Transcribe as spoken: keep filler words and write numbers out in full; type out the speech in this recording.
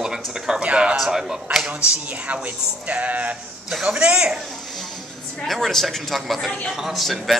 Relevant to the carbon dioxide levels. Uh, I don't see how it's, uh, look over there. Now we're at a section talking about the costs and benefits.